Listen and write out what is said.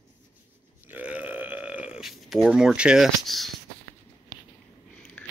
Four more chests.